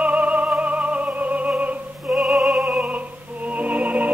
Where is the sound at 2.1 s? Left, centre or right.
Centre.